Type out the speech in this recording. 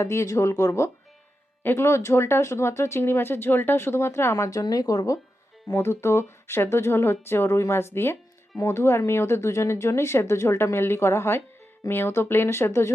দিয়ে ঝোল করব। এগুলো ঝোলটা শুধুমাত্র চিংড়ি মাছের ঝোলটা শুধুমাত্র আমার জন্যই করব। মধু তো সেদ্ধ ঝোল হচ্ছে ও রুই মাছ দিয়ে। মধু আর মেয়ে ওদের দুজনের জন্যই সেদ্ধ ঝোলটা মেনলি করা হয়। মেয়েও তো প্লেন সেদ্ধ ঝোল।